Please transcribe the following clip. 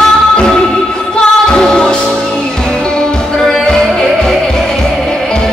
花不是。